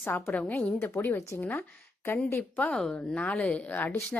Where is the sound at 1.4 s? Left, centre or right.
Left.